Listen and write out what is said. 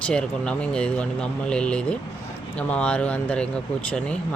చేరుకున్నాము. ఇంకా ఇదిగోండి మా అమ్మోళ్ళ ఇల్లు ఇది. ఇంకా మా వారు అందరు ఇంకా కూర్చొని.